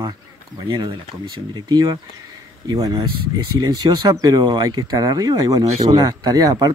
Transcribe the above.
Compañeros de la comisión directiva. Y bueno, es silenciosa, pero hay que estar arriba. Y bueno, esas son las tareas aparte.